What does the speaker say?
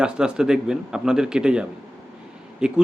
আস্তে আস্তে দেখবেন আপনাদের কেটে যাবে। 21।